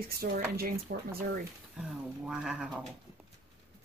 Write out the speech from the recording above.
Store in Jamesport, Missouri. Oh, wow.